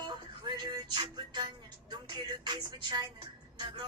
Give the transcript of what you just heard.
Хвилюючі питання, думки людей звичайних.